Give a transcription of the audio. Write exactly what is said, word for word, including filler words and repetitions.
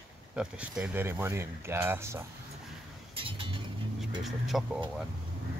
Don't have to spend any money in gas or just basically chuck it all in.